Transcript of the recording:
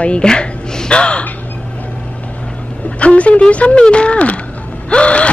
而家同性點心麵啊！